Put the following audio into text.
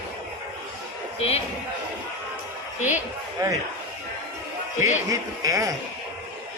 ชี้ ชี้ เฮ้ย ชี้ ชี้ตุ๊กแก